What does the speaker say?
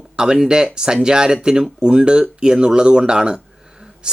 അവന്റെ സഞ്ചാരത്തിനും ഉണ്ട് എന്നുള്ളതുകൊണ്ടാണ്.